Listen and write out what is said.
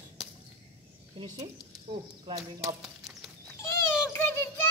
Can you see? Oh, climbing up.